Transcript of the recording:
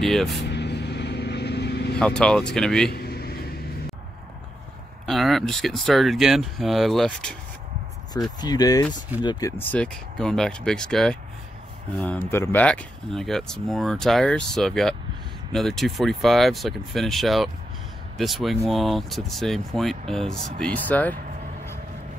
Idea of how tall it's going to be. All right, I'm just getting started again. I left for a few days, ended up getting sick, going back to Big Sky. But I'm back and I got some more tires, so I've got another 245 so I can finish out this wing wall to the same point as the east side.